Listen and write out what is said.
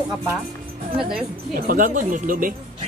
Ka pa? Ano tayo? Pagagod mo slobe.